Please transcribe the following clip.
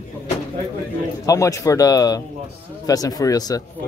How much for the Fast and Furious set?